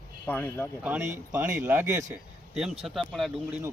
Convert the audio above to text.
પાણી લાગે. પાણી લાગે છે, તેમ છતાં પણ આ ડુંગળીનો.